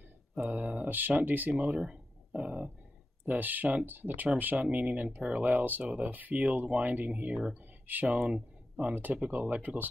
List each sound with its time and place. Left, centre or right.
0.4 s speech: right
1.8 s a sound: right
3.3 s speech: right